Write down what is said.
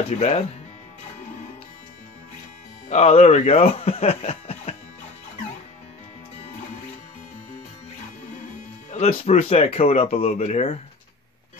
Too bad. Oh, there we go. Let's spruce that coat up a little bit here.